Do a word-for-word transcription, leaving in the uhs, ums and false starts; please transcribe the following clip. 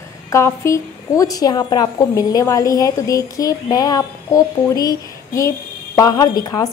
काफ़ी कुछ यहाँ पर आपको मिलने वाली है। तो देखिए मैं आपको पूरी ये बाहर दिखा।